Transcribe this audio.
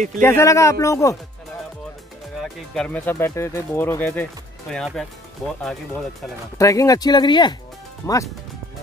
कैसा लगा आप लोगों को? अच्छा लगा, बहुत अच्छा लगा कि घर में सब बैठे थे, बोर हो गए थे, तो यहाँ पे आके बहुत अच्छा लगा। ट्रैकिंग अच्छी लग रही है, मस्त।